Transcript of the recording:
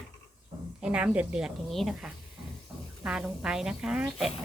ให้น้ำเดือดๆอย่างนี้นะคะ ปลาลงไปนะคะแตะ